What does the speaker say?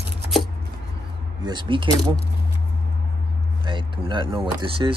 USB cable. I do not know what this is.